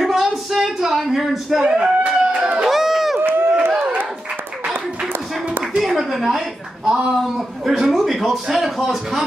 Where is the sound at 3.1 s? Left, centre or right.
Right.